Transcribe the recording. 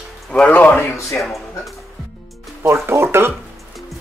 വെള്ളമാണ് യൂസ് ചെയ്യാൻ പോകുന്നത്. അപ്പോൾ ടോട്ടൽ